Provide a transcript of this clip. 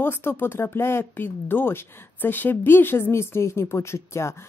Просто потрапляє під дощ. Це ще більше зміцнює їхні почуття.